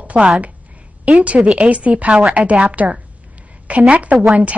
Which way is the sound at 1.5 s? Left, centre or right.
Right.